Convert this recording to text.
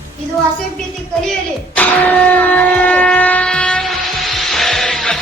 ಇದು ಅಸಭ್ಯತೆ ಕಲಿಯಲಿ.